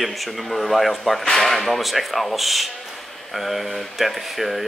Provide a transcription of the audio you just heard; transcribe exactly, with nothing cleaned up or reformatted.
Zo noemen wij als bakkers dat. En dan is echt alles uh, dertig.